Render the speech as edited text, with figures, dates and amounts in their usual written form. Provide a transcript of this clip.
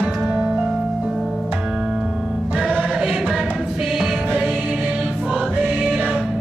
دائما في ذيل الفضيلة.